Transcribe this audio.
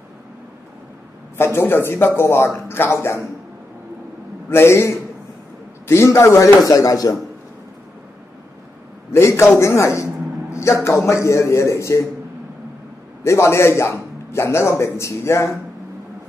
佛祖就只不過話教人，你點解會喺呢個世界上？你究竟係一嚿乜嘢嘢嚟先？你話你係人，人係一個名詞啫。